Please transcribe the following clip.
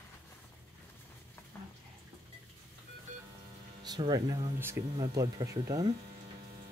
So right now I'm just getting my blood pressure done.